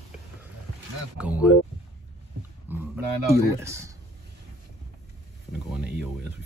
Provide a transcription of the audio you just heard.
Going $9 EOS. I'm gonna go in the EOS. We